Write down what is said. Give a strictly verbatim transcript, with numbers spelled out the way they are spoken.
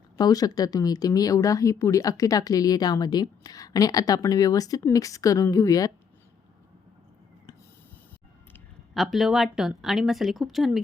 पाहू शकता तुम्ही इथे मी एवढा ही पुडी अख्खी टाकलेली आहे त्यामध्ये. आणि आता आपण व्यवस्थित मिक्स करून घेऊयात. आपलं वाटण आणि मसाले खूप छान मिक्स.